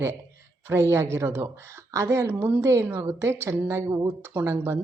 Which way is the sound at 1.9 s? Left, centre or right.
Right.